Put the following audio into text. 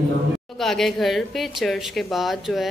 लोग आ गए घर पे चर्च के बाद जो है।